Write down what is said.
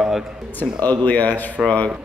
It's an ugly ass frog.